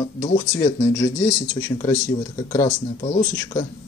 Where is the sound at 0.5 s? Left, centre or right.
Centre.